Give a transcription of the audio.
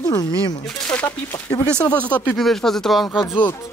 Dormir, mano. Eu quero soltar pipa. E por que você não vai soltar pipa em vez de fazer trollar no carro dos outros?